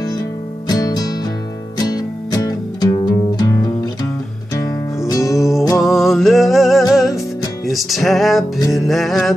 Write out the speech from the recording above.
Who on earth is tapping at